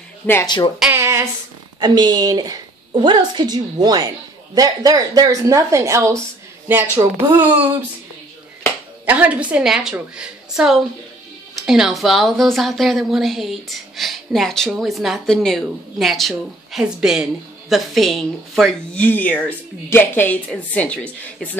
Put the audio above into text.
Natural ass. I mean, what else could you want? There's nothing else. Natural boobs, 100% natural. So, you know, for all of those out there that want to hate, natural is not the new. Natural has been the thing for years, decades, and centuries. It's